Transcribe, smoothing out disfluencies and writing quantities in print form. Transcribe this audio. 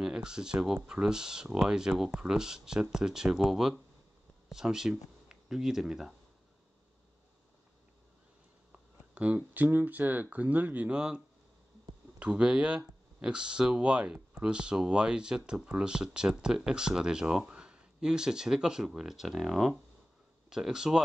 X제곱 플러스 y제곱 플러스 z제곱은 36이 됩니다. 그 직육면체 겉넓이는 2배의 xy 플러스 yz 플러스 zx가 되죠. 이것의 최대값을 구해랬잖아요. 자, xy.